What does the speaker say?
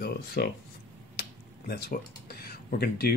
Those. So that's what we're going to do.